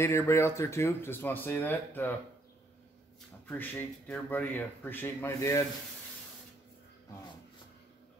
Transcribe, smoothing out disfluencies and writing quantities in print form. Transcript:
Everybody out there too. Just want to say that. I appreciate everybody. I appreciate my dad.